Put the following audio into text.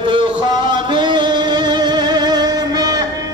खाने में।